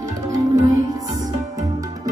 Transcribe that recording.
And waits.